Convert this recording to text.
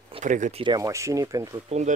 Pregătirea mașinii pentru tundere.